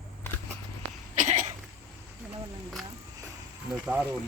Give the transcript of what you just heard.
இந்த சார் ஒரு.